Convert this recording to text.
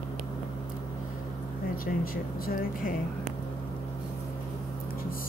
Hi, Ginger. Is that okay? Just.